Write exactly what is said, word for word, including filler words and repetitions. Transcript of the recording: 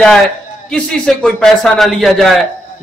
जाए, किसी से कोई पैसा ना लिया जाए।